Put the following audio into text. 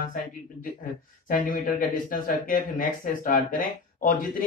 Centimetre का distance रख के फिर नेक्स्ट से स्टार्ट करें और जितनी।